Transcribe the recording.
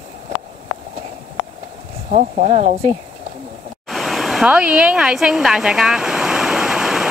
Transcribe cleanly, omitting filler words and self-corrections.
好，揾下路先。好，已經係清大石澗。